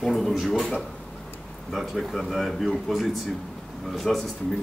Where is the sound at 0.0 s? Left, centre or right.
Centre.